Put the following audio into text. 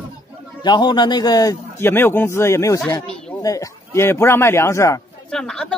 然后呢，那个也没有工资，也没有钱，那也不让卖粮食。上哪弄？